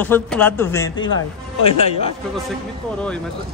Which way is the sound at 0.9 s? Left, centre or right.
Left.